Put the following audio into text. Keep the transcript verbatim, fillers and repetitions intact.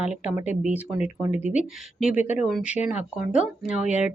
ನಾಲ್ಕು ಟೊಮೆಟೊ ಬೇಯಿಸ್ಕೊಂಡು ಇಟ್ಕೊಂಡಿದ್ದೀವಿ. ನೀವು ಬೇಕಾದ್ರೆ ಹುಣ್ಸೆಹಣ್ಣು ಹಾಕ್ಕೊಂಡು ನಾವು ಎರಡು.